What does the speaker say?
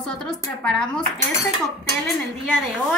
Nosotros preparamos este cóctel en el día de hoy.